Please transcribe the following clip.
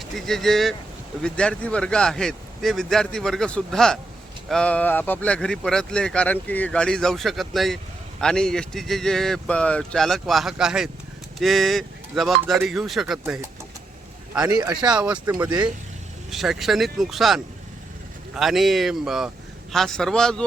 STचे जे विद्यार्थी वर्ग आहेत ते विद्यार्थी वर्गसुद्धा आपापल्या घरी परतले, कारण की गाडी जाऊ शकत नाही आणि STचे जे चालक वाहक आहेत ते जबाबदारी घेऊ शकत नाहीत. आणि अशा अवस्थेमध्ये शैक्षणिक नुकसान आणि हा सर्व जो.